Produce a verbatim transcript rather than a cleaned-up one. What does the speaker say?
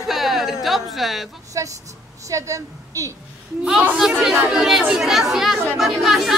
Super, dobrze. Sześć, siedem i... Okno, przez które widzę świat, nie ma.